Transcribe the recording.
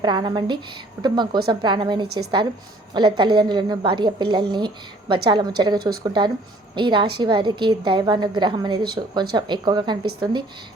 ప్రాణం అండి. కుటుంబం కోసం ప్రాణమైన ఇచ్చేస్తారు. అలా తల్లిదండ్రులను, భార్య పిల్లల్ని చాలా ముచ్చటగా చూసుకుంటారు. ఈ రాశి వారికి దైవానుగ్రహం అనేది కొంచెం ఎక్కువగా కనిపిస్తుంది.